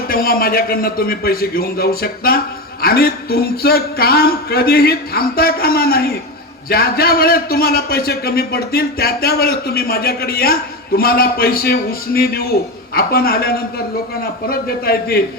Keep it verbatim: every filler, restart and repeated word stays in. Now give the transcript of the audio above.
तेव्हा माझ्याकडनं तुम्ही पैसे घेऊन जाऊ शकता आणि तुमचं काम कधीही थांबता कामा नाही. ज्या ज्या वेळेस तुम्हाला पैसे कमी पडतील त्या त्या वेळेस तुम्ही माझ्याकडे या, तुम्हाला पैसे उसने देऊ. आपण आल्यानंतर लोकांना परत देता येतील.